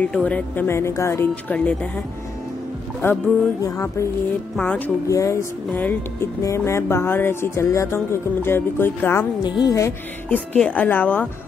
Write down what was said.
हो रहा है, इतने मैंने कहा अरेंज कर लेते हैं। अब यहाँ पे ये 5 हो गया है स्मेल्ट। इतने मैं बाहर ऐसे ही चल जाता हूँ क्योंकि मुझे अभी कोई काम नहीं है इसके अलावा।